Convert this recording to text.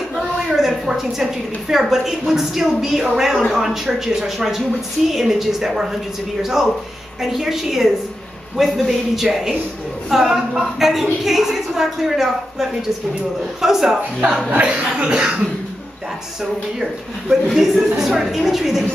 Earlier than 14th century, to be fair, but it would still be around on churches or shrines. You would see images that were hundreds of years old. And here she is with the baby J. And in case it's not clear enough, let me just give you a little close-up. That's so weird. But this is the sort of imagery that you